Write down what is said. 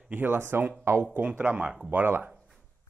em relação ao contramarco. Bora lá!